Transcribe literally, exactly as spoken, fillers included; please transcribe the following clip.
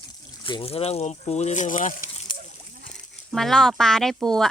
เก่งซะแล้วงมปูได้ด้วยวะ มาล่อปลาได้ปูอะ